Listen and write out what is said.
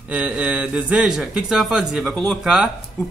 deseja, o que que você vai fazer? Vai colocar o